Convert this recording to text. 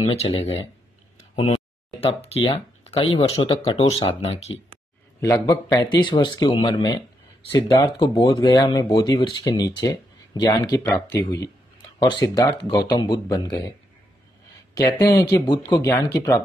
में चले गए। उन्होंने तप किया, कई वर्षों तक कठोर साधना की। लगभग 35 वर्ष की उम्र में सिद्धार्थ को बोधगया में बोधि वृक्ष के नीचे ज्ञान की प्राप्ति हुई और सिद्धार्थ गौतम बुद्ध बन गए। कहते हैं कि बुद्ध को ज्ञान की प्राप्ति।